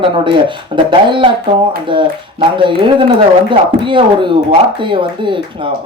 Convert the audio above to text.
என்னுடைய அந்த டயலாக்டும் அந்த நாங்கள் எழுதுனதை வந்து அப்படியே ஒரு வார்த்தையை வந்து.